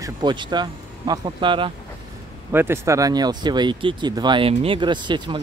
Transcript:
Почта Махмутлара. В этой стороне LC Waikiki, 2M Migros, сеть.